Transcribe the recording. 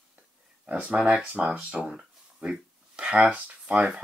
As my next milestone, we passed 500.